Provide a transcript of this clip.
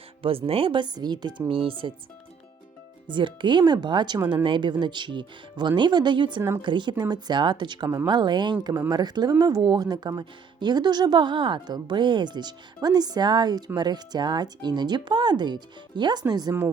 Бо з неба світить місяць. Зірки ми бачимо на небі вночі. Вони видаються нам крихітними цяточками, маленькими, мерехтливими вогниками. Їх дуже багато, безліч. Вони сяють, мерехтять, іноді падають. Ясною зимовою.